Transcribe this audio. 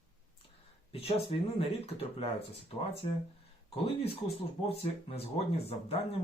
Під час війни нерідко трапляються ситуації, коли військовослужбовці не згодні з завданнями.